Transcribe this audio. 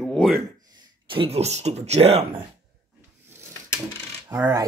Win. Take your stupid gem. Alright.